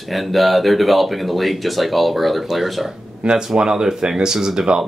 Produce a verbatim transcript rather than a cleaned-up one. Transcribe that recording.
And uh, they're developing in the league just like all of our other players are. And that's one other thing. This is a development.